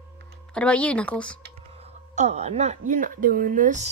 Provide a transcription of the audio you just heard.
What about you, Knuckles? Oh, you're not doing this.